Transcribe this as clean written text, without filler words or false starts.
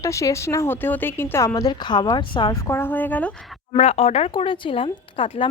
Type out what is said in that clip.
শেষ না হতে হতেই কিন্তু আমাদের খাবার সার্ভ করা হয়ে গেল। আমরা অর্ডার করেছিলাম কাতলা।